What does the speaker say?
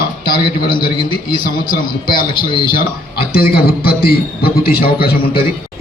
Target ఇవ్వడం జరిగింది. ఈ సంవత్సరం 36 లక్షలు చేశారు. అత్యధిక ఉత్పత్తి బొగ్గు తీసే అవకాశం ఉంటుంది.